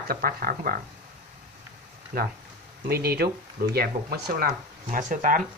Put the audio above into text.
Là pát hảo các bạn. Rồi, mini rút, độ dài 1m65, mã số 8.